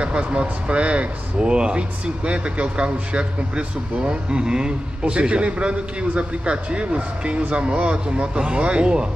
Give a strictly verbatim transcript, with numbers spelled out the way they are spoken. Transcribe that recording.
É para as motos flex, Boa. vinte e cinquenta, que é o carro-chefe com preço bom. Uhum. Ou seja, Sempre lembrando que os aplicativos, quem usa moto, motoboy, ah, boa.